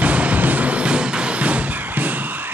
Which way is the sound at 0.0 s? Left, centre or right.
Right.